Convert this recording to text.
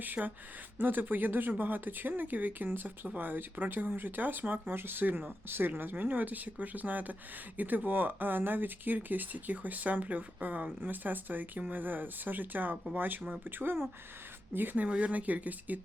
Що, ну, типу, є дуже багато чинників, які на це впливають. Протягом життя смак може сильно, сильно змінюватися, як ви вже знаєте. І, типу, навіть кількість якихось семплів мистецтва, які ми за все життя побачимо і почуємо, їх неймовірна кількість. І